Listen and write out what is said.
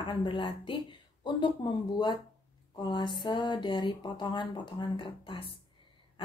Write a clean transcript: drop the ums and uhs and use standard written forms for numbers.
Akan berlatih untuk membuat kolase dari potongan-potongan kertas.